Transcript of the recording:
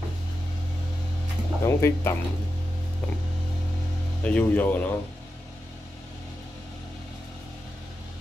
Không thích tắm. Nó vô vô nó.